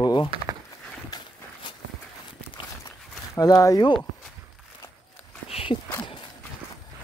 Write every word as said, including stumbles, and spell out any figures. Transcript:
Oo. Malayo. Shit.